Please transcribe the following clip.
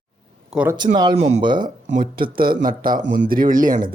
കുറച്ച് നാൾ മുമ്പ് മുറ്റത്ത് നട്ട മുന്തിരിവള്ളിയാണിത്.